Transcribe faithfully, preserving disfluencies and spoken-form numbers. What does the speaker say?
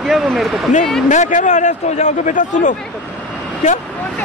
वो मेरे को नहीं, मैं कह रहा हूँ अरेस्ट हो जाओगे बेटा। सुनो, क्या?